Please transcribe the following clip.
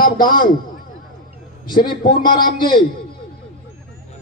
गांग, Shri पूर्णिमाराम जी।